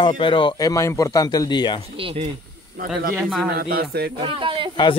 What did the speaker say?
Pero es más importante el día. Sí. El día es más el día. Así.